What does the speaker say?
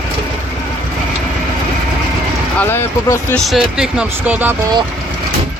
Ale po prostu jeszcze tych nam szkoda, bo